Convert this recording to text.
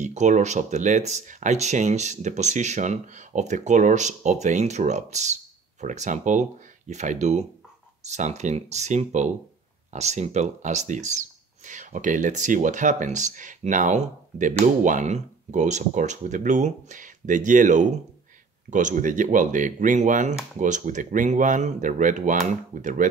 Colors of the LEDs, I change the position of the colors of the interrupts. For example, if I do something simple, as simple as this. Okay, let's see what happens. Now the blue one goes, of course, with the blue, the yellow goes with the, well, the green one goes with the green one, the red one with the red.